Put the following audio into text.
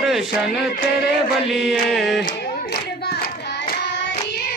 दर्शन तेरे बलिए।